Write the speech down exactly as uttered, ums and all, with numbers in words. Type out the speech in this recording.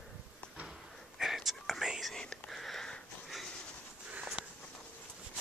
And it's amazing.